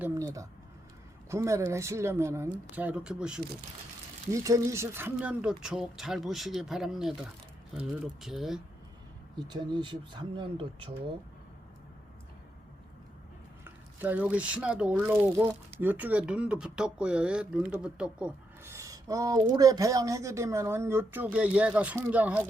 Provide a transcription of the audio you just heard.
됩니다. 구매를 하시려면은 자, 이렇게 보시고 2023년도 촉 잘 보시기 바랍니다. 자, 이렇게 2023년도 촉. 자, 여기 신화도 올라오고 이쪽에 눈도 붙었고요. 눈도 붙었고 오래 배양하게 되면은 이쪽에 얘가 성장하고.